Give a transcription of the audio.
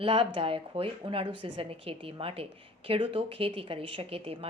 લાભદાયક હોય ઉનાળુ સિઝનની ખેતી માટે ખેડૂતો ખેતી કરી શકે તે.